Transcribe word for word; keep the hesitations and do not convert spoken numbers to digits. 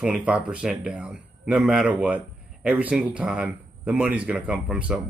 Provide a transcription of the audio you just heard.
twenty-five percent down. No matter what, every single time, the money's gonna come from somewhere.